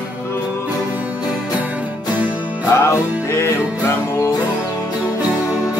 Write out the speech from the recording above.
Ao teu clamor.